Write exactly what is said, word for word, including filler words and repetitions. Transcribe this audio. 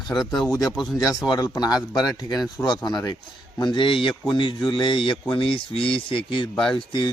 खरं तर उद्यापासून जास्त वाढेल, पण आज बऱ्याच ठिकाणी सुरुवात होणार आहे. म्हणजे एकोणीस जुलै, एकोणीस, वीस, एकवीस, बावीस, तेवीस.